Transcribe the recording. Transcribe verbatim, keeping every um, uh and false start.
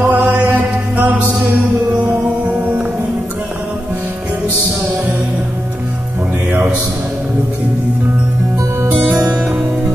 I act, I'm still alone in a crowd, inside out, on the outside looking in.